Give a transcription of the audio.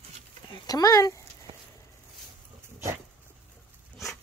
Come on.